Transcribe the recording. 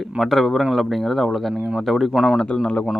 மற்ற விவரங்கள் அப்படிங்கிறது அவ்வளோதானுங்க. மற்றபடி குணவனத்தில் நல்ல குணம்.